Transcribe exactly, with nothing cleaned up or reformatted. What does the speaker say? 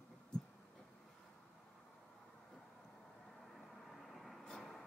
(no speech)